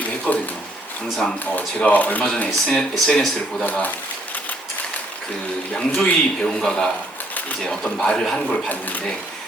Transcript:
했거든요. 항상 제가 얼마 전에 SNS를 보다가 그 양조위 배우가가 이제 어떤 말을 한 걸 봤는데.